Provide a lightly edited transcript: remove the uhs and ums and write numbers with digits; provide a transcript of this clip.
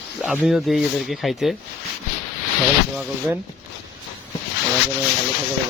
আমিও দিই এদেরকে খাইতে। সবাই দোয়া করবেন, ওরা যেন ভালো থাকে।